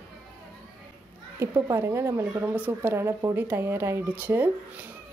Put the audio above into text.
இப்போ பாருங்கள், நம்மளுக்கு ரொம்ப சூப்பரான பொடி தயாராகிடுச்சு.